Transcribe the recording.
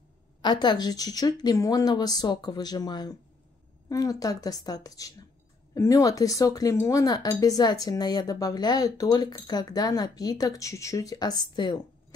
А также чуть-чуть лимонного сока выжимаю. Вот так достаточно. Мед и сок лимона обязательно я добавляю только когда напиток чуть-чуть остыл.